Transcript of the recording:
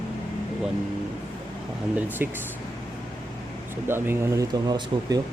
106. So daming ano dito mga kaskopyo.